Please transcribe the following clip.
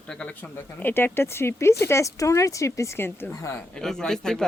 একটা কালেকশন দেখেন। এটা একটা থ্রি পিস, এটা স্টোনের থ্রি পিস কিন্তু। হ্যাঁ, এটার প্রাইস থাকবে।